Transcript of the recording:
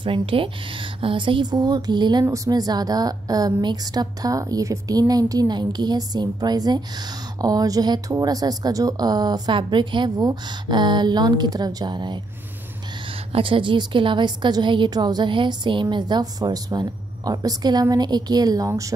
Different है। सही, वो लिलन उसमें ज़्यादा मिक्सड अप था। ये 1599 की है, सेम प्राइस है। और जो है थोड़ा सा इसका जो फैब्रिक है वो लॉन की तरफ जा रहा है। अच्छा जी, उसके अलावा इसका जो है ये ट्राउज़र है, same as the first one। और उसके अलावा मैंने एक ये लॉन्ग।